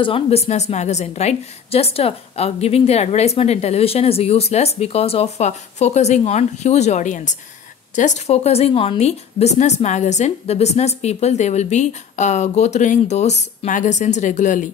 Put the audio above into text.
On business magazine, right? Just giving their advertisement in television is useless because of focusing on huge audience. Just focusing on the business magazine, the business people, they will be go through those magazines regularly.